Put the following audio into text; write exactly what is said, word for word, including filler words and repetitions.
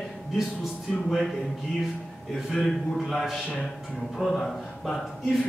This will still work and give a very good life shelf to your product. But if